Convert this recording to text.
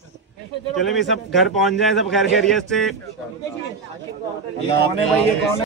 चले भी सब घर पहुंच जाए, सब खैर खैरियत से। ये कौन है भाई, ये कौन है?